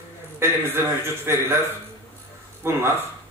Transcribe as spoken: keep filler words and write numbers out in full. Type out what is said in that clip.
Elimizde mevcut veriler bunlar.